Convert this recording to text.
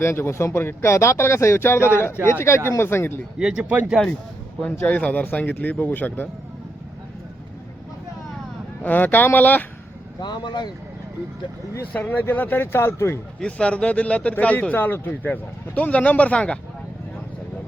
यांच्याकडून संपर्क का. दाताला कसं आहे? चार दात आहे का? याची काय किंमत सांगितली? याची 45. 45,000 सांगितली, बघू शकता. कामाला? कामाला 20 सर दिला तरी चालतोय. ही सरद दिला तरी तरी चालतोय. चालतोय त्याचा. तुमचा नंबर सांगा.